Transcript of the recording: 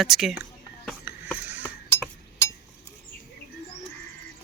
আজকে।